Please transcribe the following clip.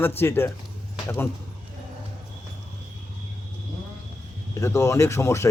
জানাচ্ছি এটা এখন এটা তো অনেক সমস্যা।